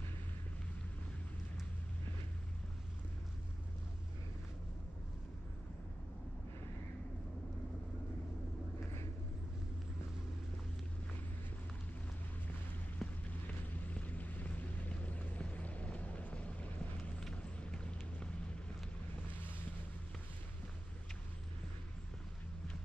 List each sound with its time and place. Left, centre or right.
13.0 s a sound: centre
13.8 s music: left
17.2 s vehicle: centre